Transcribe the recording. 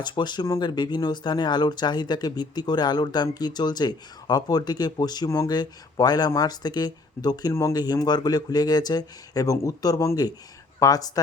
আজ পশ্চিমবঙ্গের বিভিন্ন স্থানে আলুর চাহিদাকে ভিত্তি করে আলুর দাম কী চলছে। অপরদিকে পশ্চিমবঙ্গে 1 মার্চ থেকে দক্ষিণবঙ্গে হিমঘরগুলি খুলে গিয়েছে এবং উত্তরবঙ্গে 5।